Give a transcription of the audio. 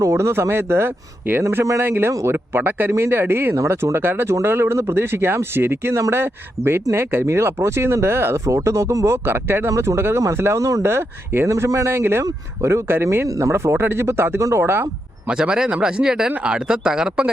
ഓടുന്ന സമയത്ത് ഏത് നിമിഷം വേണമെങ്കിലും ഒരു പടക്കരിമീന്റെ അടി നമ്മുടെ ചൂണ്ടക്കാരുടെ ചൂണ്ടകൾ ഇവിടുന്ന് പ്രതീക്ഷിക്കാം. ശരിക്കും നമ്മുടെ ബെയ്റ്റിനെ കരിമീനുകൾ അപ്രോച്ച് ചെയ്യുന്നുണ്ട്. അത് ഫ്ലോട്ട് നോക്കുമ്പോൾ കറക്റ്റായിട്ട് നമ്മുടെ ചൂണ്ടക്കാർക്ക് മനസ്സിലാവുന്നുണ്ട്. ഏത് നിമിഷം വേണമെങ്കിലും ഒരു കരിമീൻ നമ്മുടെ ഫ്ലോട്ട് അടിച്ചിപ്പോൾ താത്തിക്കൊണ്ട് ഓടാം. മച്ചന്മാരെ, നമ്മുടെ അശ്വിൻ ചേട്ടൻ അടുത്ത തകർപ്പൻ.